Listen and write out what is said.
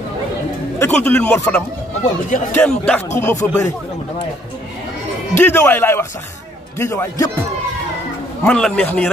École de lutte Mor Fadam, kenn dàqu ma fa bëre. Géejawaay laay wax sax, géejawaay gépp man la neex nii.